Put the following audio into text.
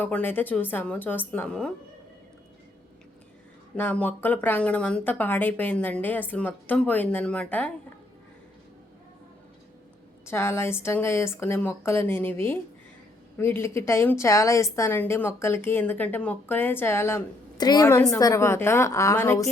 అయితే చూస్తున్నాము. నా మొక్కల ప్రాంగణం అంతా పాడైపోయిందండి, అసలు మొత్తం పోయిందనమాట. చాలా ఇష్టంగా వేసుకునే మొక్కలు నేను ఇవి. వీటికి టైం చాలా ఇస్తానండి మొక్కలకి, ఎందుకంటే మొక్కలే చాలా 3 మంత్స్ తర్వాత ఆ మనకి.